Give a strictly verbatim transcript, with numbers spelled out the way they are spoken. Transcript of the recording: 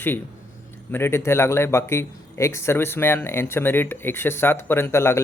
Merit इथे लागलं आहे. बाकी एक्स सर्व्हिसमॅन यांचे मेरिट एकशे सातपर्यंत लागले.